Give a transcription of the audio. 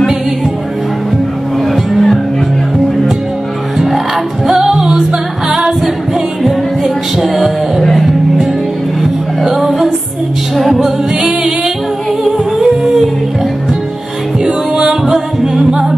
Me. I close my eyes and paint a picture of us sexually. You unbutton my